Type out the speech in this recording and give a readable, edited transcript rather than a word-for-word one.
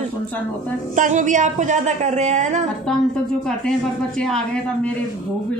सुनसान होता है। तंग भी आपको ज्यादा कर रहे हैं ना? तंग तो जो करते हैं, पर बच्चे आ गए तब मेरे भूख भी।